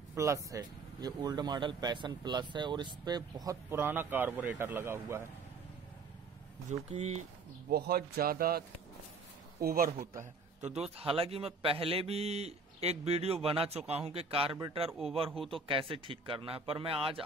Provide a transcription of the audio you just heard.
Plus है, ये old model passion plus है और इस पर बहुत पुराना कार्बोरेटर लगा हुआ है जो कि बहुत ज़्यादा ओवर होता है। तो दोस्त, हालांकि मैं पहले भी एक वीडियो बना चुका हूं कि कार्बोरेटर ओवर हो तो कैसे ठीक करना है, पर मैं आज